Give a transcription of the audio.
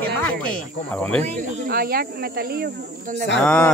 ¿A dónde? Allá, Metalillo. Donde Ah.